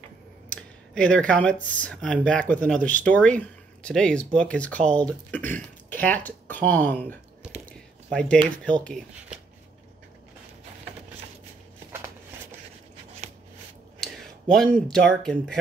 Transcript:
Hey there, Comets. I'm back with another story. Today's book is called Cat Kong by Dav Pilkey. One dark and